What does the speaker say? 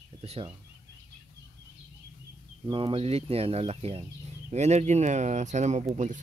Ito siya. Yung mga maliliit na yan, lalaki yan. Yung energy na sana mapupunta sa